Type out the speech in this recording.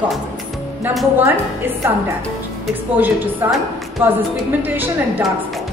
Causes. Number 1 is sun damage. Exposure to sun causes pigmentation and dark spots.